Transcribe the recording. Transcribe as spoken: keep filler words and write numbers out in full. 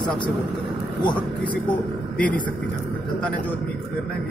हिसाब से वोट करें, वो हक किसी को दे नहीं सकती जनता। जनता ने जो निर्णय लिया।